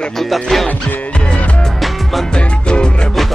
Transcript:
Reputación. Mantén tu reputación.